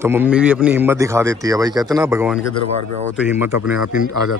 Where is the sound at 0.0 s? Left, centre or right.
Centre.